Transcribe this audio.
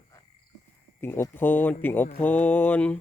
ปิ้งอบโพนปิ้งอบโพน